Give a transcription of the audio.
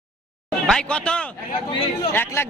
ভাই কত? 1 লাখ।